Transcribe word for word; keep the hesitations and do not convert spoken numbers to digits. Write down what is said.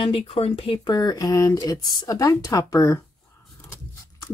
Candy corn paper, and it's a bag topper.